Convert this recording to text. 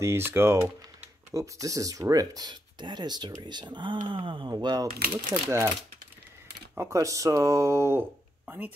These go. Oops, this is ripped. That is the reason. Ah, well, look at that. Okay, so I need to